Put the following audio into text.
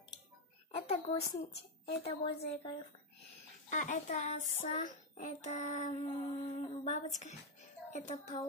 Это гусеница, это божья коровка. А это оса, это бабочка, это паук.